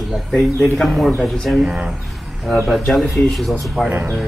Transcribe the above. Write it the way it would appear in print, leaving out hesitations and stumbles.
Like they become more vegetarian. But jellyfish is also part of their.